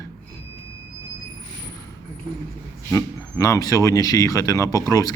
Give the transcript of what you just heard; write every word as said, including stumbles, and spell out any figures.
Н- Нам сьогодні ще їхати на Покровськ.